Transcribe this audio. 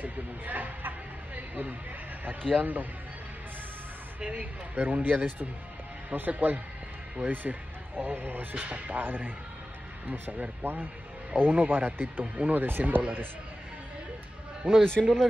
El que me gustó. Miren, aquí ando. Pero un día de estos, no sé cuál. Voy a decir, oh, ese está padre. Vamos a ver cuál. O uno baratito, uno de $100. Uno de $100.